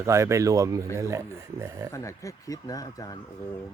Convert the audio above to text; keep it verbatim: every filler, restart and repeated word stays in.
ก็ให้ไปรวมอยู่นั่นแหละนะฮะ ขนาดแค่คิดนะอาจารย์โอ้โห